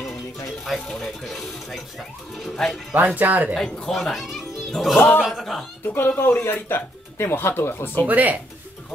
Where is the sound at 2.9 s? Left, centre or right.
Right.